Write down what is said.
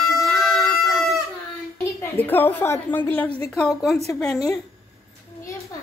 दिखाओ फातिमा, ग्लव्स दिखाओ, कौन से पहने हैं?